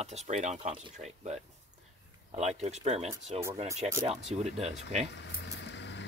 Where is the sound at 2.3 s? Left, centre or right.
Right.